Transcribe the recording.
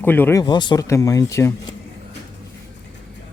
Кольори в асортименті.